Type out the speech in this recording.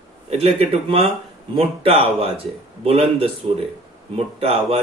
એટલે કે ટૂંકમાં મોટા અવાજે, બુલંદ સુરે, મોટા અવાજે.